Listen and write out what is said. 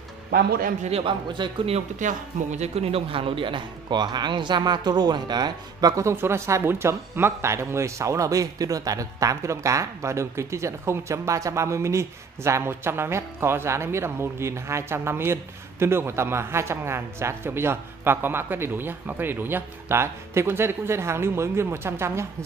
31 em giới thiệu bác một con dây cước ni lông tiếp theo, một con dây cước ni lông hàng nội địa này của hãng Yamatoro này đấy, và có thông số là size 4 chấm, mắc tải được 16 lb, tương đương tải được 8 kg cá và đường kính tiết diện 0.330 mm, dài 150 m, có giá niêm yết là 1.250 yên, tương đương khoảng tầm 200.000 giá thị trường bây giờ, và có mã quét đầy đủ nhá, mã quét đầy đủ nhá. Đấy, thì con dây thì cũng dây hàng lưu mới nguyên 100 trăm nhá.